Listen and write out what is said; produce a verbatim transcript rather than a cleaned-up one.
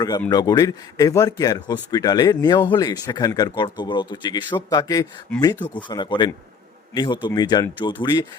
চট্টগ্রাম নগরীর ever care হসপিটালে নেওয়া হলে সেখানকার কর্তব্যরত চিকিৎসক তাকে মৃত ঘোষণা করেন। নিহত মিজান চৌধুরী।